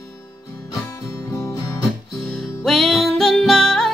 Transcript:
When the night.